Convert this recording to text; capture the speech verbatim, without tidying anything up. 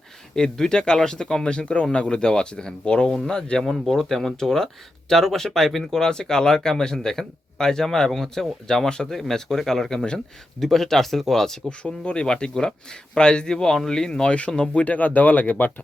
এই দুইটা কালার সাথে কম্বিনেশন করে ওড়নাগুলো দেওয়া আছে। দেখেন বড় ওড়না, যেমন বড় তেমন চওড়া, চারপাশে পাইপিং করা আছে। কালার কম্বিনেশন দেখেন, পায়জামা এবং হচ্ছে জামার সাথে ম্যাচ করে কালার কম্বিনেশন, দুই পাশে টার্সেল করা আছে। খুব সুন্দর এই বাটিকগুলো। প্রাইস দিব অনলি নয়শো নব্বই টাকা দেওয়া লাগে, বাট।